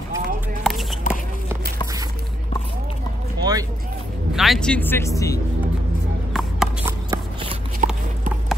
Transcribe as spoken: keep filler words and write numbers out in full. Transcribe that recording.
Point nineteen sixteen.